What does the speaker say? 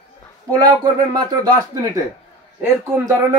পোলাও করবেন মাত্র 10 মিনিটে। এরকম ধরনের।